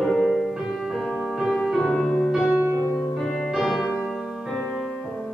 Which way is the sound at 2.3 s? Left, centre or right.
Centre.